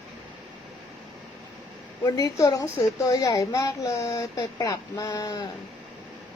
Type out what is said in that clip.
วันนี้ตัวหนังสือตัวใหญ่มากเลย ไปปรับมา